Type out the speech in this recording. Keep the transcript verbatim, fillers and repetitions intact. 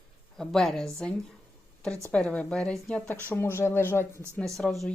Березень, тридцять перше березня, так що може лежать не сразу.